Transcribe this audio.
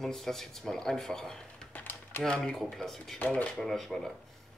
Uns das jetzt mal einfacher. Ja, Mikroplastik. Schwaller, schwaller, schwaller.